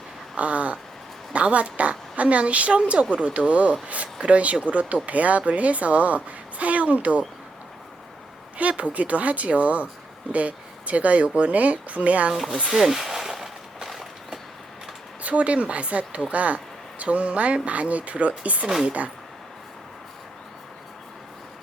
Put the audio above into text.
나왔다 하면 실험적으로도 그런 식으로 또 배합을 해서 사용도 해보기도 하지요. 근데 제가 요번에 구매한 것은 소림 마사토가 정말 많이 들어 있습니다.